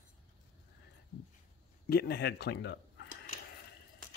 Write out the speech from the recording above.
Getting the head cleaned up.